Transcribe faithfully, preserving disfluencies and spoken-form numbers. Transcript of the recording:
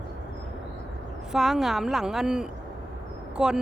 ฟ้างามหลังอัน ก่อน.